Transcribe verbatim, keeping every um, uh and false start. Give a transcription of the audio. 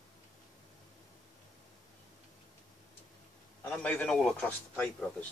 And I'm moving all across the paper, obviously.